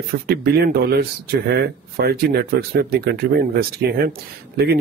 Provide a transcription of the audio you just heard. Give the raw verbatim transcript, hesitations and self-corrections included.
Fifty billion dollars जो है five G networks में अपनी कंट्री में इन्वेस्ट किए हैं, लेकिन।